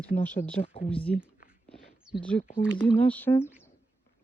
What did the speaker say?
Наше джакузі. Джакузі наше.